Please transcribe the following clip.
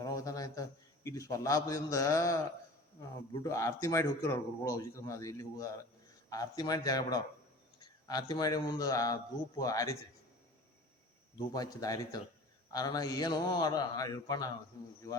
ಚಲೋ ಆಯ್ತು. ಇಲ್ಲಿ ಸೊಲ್ಲಾಪುರದಿಂದ ಬಿಡು ಆರತಿ ಮಾಡಿ ಹೋಗ್ತಿರು ಅವ್ರು ಗುರುಗಳು. ಅದು ಎಲ್ಲಿ ಹೋಗೋದಾರ ಆರತಿ ಮಾಡಿ ಜಾಗ ಬಿಡೋರು. ಆರತಿ ಮಾಡಿ ಮುಂದೆ ಆ ಧೂಪ ಆರಿತ್ರಿ, ಧೂಪ ಹಚ್ಚಿದ ಆರಿತದ. ಅರಣ ಏನು ಇಳ್ಪಣ ಜೀವ.